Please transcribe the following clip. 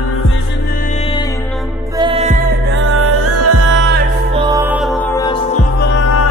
Envisioning a better life for the rest of us.